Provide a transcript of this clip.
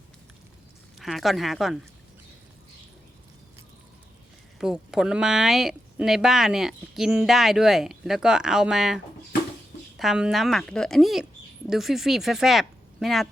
หาก่อนหาก่อน ปลูกผลไม้ในบ้านเนี่ยกินได้ด้วย แล้วก็เอามา ทำน้ำหมักด้วย อันนี้ดูฟี่ๆแฟบๆไม่น่า